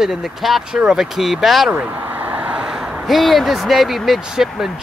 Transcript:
In the capture of a key battery. He and his Navy midshipman